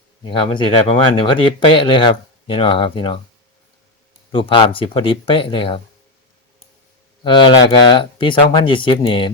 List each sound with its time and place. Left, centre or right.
0.3 s speech: left
4.3 s speech: centre
7.3 s speech: centre